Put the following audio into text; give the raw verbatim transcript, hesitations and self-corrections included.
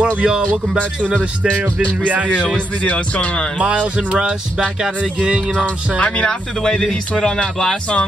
What up, y'all? Welcome back to another Stereo Vision Reaction. What's the deal? What's the deal? What's going on? Miles and Russ back at it again, you know what I'm saying? I mean, after the way that he slid on that blast song,